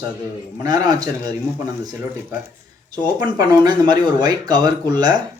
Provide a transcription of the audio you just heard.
அது ரொம்ப நேரம் ஆச்சு எனக்கு அதை ரிமூவ் பண்ண அந்த செல்லோ டேப்பை. ஸோ ஓப்பன் பண்ணோன்னே இந்த மாதிரி ஒரு ஒயிட் கவருக்குள்ளே.